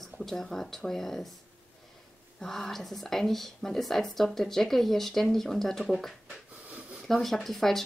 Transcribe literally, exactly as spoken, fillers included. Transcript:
Guter Rat teuer ist. Oh, das ist eigentlich, man ist als Doktor Jekyll hier ständig unter Druck. Ich glaube, ich habe die falschen